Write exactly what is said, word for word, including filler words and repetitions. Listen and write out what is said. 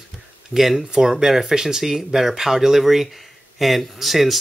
Again, for better efficiency, better power delivery, and since